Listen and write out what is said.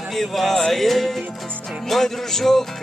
Подпевает мой дружок.